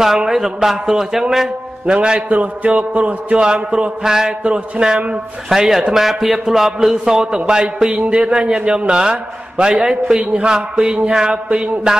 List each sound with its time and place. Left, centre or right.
0.0 s a man's voice: centre
2.2 s a man's voice: right; by 4.4 s centre
4.4 s a man's voice: right
5.5 s a man's voice: centre
7.9 s a man's voice: right